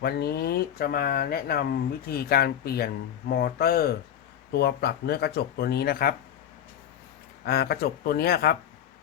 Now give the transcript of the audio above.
วันนี้จะมาแนะนำวิธีการเปลี่ยนมอเตอร์ตัวปรับเนื้อกระจกตัวนี้นะครับ กระจกตัวนี้ครับ